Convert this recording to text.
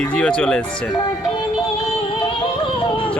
দিদিও চলে এসছে।